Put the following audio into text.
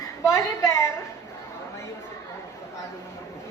Bolivar.